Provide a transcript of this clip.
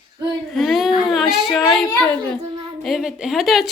Böyle. He, aşağı yukarı. Evet. Hadi aç.